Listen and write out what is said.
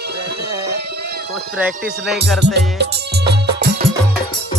कुछ प्रैक्टिस नहीं करते ये।